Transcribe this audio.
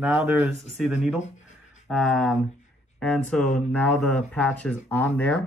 Now there's, see the needle? And so now the patch is on there.